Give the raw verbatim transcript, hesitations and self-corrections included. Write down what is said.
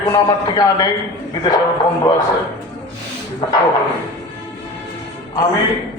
কোনো আমার ঠিকানা নেই, বিদেশের বন্ধু আছে, আমি।